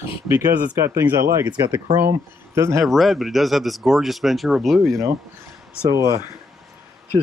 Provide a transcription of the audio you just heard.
Because it's got things I like. It's got the chrome. It doesn't have red, but it does have this gorgeous Ventura blue, you know. So just